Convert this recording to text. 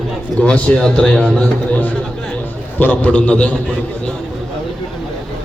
ഘോഷയാത്രയാണ് പുറപ്പെടുന്നത്.